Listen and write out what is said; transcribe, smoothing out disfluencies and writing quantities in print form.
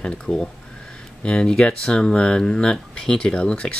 Kind of cool. And you got some not painted, looks like